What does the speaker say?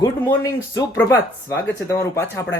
Good morning, સુપ્રભાત. સ્વાગત છે તમારું પાછા આપણા.